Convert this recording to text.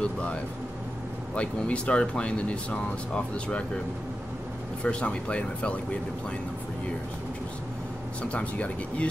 Live. Like when we started playing the new songs off of this record, the first time we played them, it felt like we had been playing them for years, which was sometimes you got to get used.